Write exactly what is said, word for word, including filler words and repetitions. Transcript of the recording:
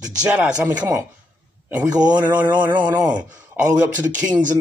The Jedi's, I mean, come on. And we go on and on and on and on and on, all the way up to the kings and